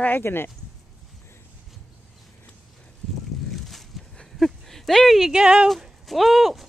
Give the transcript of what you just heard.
Dragging it. There you go. Whoa.